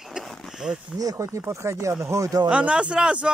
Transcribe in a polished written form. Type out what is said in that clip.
Вот к ней хоть не подходи, она, ой, давай. Она сразу.